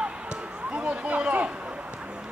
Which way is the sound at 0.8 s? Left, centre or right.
Right.